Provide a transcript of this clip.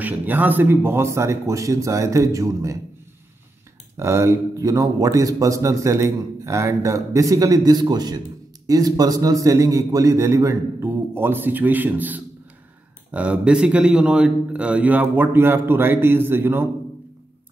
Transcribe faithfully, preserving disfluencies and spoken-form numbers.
यहाँ से भी बहुत सारे questions आए थे जून में। You know what is personal selling, and basically this question, is personal selling equally relevant to all situations? Uh, basically, you know, it uh, you have what you have to write is, you know,